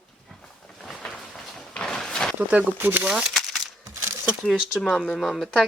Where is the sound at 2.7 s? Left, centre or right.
Right.